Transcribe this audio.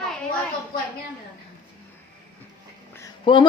ผู้เอาต้มกล้วยมีน้ำเหลือง ผู้เอา